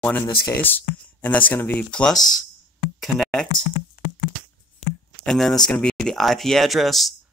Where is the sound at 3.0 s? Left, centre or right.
Centre.